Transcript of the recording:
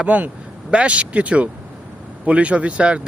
এবং বেশ কিছু পুলিশ অফিসার।